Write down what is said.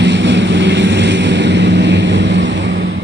(no speech)